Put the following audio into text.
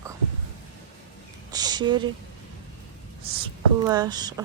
Черри Сплэш. А.